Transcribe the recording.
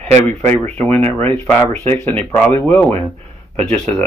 Heavy favorites to win that race, 5 or 6, and they probably will win. But just as